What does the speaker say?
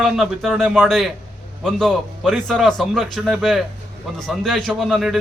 ವಿತರಣೆ ಮಾಡಿ ಒಂದು ಪರಿಸರ ಸಂರಕ್ಷಣೆ ಒಂದು ಸಂದೇಶವನ್ನು ನೀಡಿ.